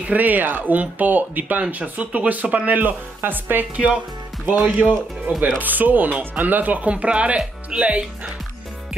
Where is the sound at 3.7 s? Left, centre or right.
Right.